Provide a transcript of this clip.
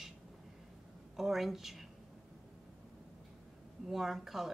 Orange warm color.